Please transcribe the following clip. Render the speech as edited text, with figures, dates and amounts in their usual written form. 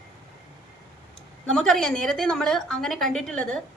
നമുക്കറിയാം, നേരത്തെ നമ്മൾ അങ്ങനെ കണ്ടിട്ടുള്ളത്.